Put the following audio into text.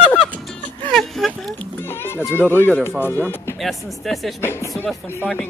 Jetzt wieder ruhigere Phase. Erstens, das hier schmeckt sowas von fucking.